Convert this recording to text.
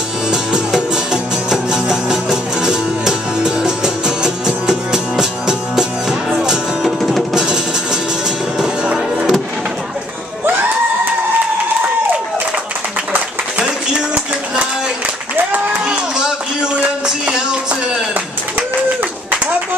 Thank you. Good night. Yeah. We love you, MT Hilton.